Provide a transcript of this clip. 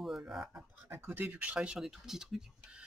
à côté, vu que je travaille sur des tout petits trucs.